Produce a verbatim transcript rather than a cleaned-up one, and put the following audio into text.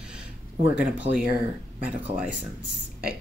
We're gonna pull your medical license.